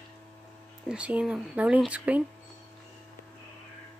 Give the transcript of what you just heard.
You see the loading screen.